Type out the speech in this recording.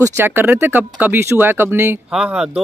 कुछ चेक कर रहे थे कब कब इशू है कब नहीं? हाँ, दो।